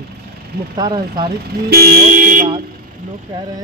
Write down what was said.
मुख्तार अंसारी की मौत के बाद लोग कह रहे हैं।